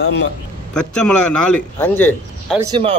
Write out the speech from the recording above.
ஆமாம். பச்சை மிளகா 4, 5, அரிசி மாவு.